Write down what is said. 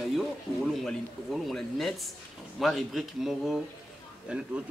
Yo okolongola lunette, mwa rubrique moko.